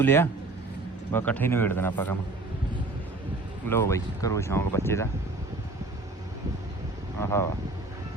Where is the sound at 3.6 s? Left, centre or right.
Centre.